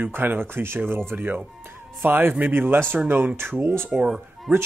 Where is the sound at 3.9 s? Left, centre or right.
Right.